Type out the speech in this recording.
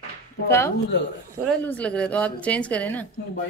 दिखाओ, थोड़ा लूज लग रहा है तो आप चेंज करें ना।